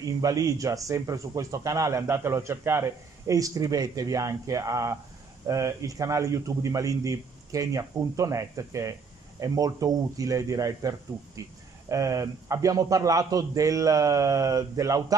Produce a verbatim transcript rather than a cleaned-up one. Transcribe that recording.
In valigia, sempre su questo canale, andatelo a cercare e iscrivetevi anche al eh, canale YouTube di Malindi Kenya punto net, che è molto utile, direi, per tutti. Eh, abbiamo parlato del, dell'Autavia.